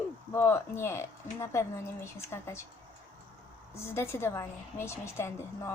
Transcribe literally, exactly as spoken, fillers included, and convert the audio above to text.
Bo nie, na pewno nie mieliśmy skakać. Zdecydowanie. Mieliśmy iść tędy. No.